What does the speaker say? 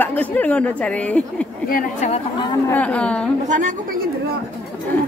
Pak Gus ngono jare. Ya nek Jawa Tengah kan. Heeh. Pesane aku pengen delok.